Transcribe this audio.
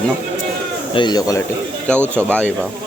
જોઈ low quality, 1422 ભાવ.